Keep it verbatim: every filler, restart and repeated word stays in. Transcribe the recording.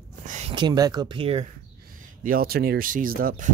Came back up here. The alternator seized up.